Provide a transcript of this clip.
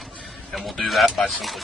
And we'll do that by simply